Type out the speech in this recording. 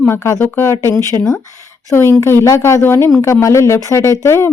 మాకు అదొక tension. So ఇంకా ఇలా కాదు అని ఇంకా మళ్ళీ లెఫ్ట్ సైడ్ అయితే.